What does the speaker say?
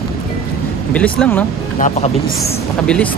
Bilis lang, no? Napakabilis. Napakabilis.